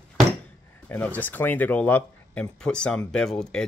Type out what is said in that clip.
And I've just cleaned it all up and put some beveled edges.